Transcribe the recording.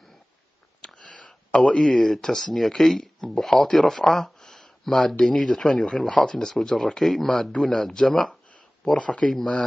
ئەوە تەسنیەکەی بۆ حاڵەتی ڕەفعە، مادەینیش دەتوانین بخوێن بۆ حاڵەتی نەسب و جەڕەکەی، مادونە جەمع بۆ ڕەفعەکەی.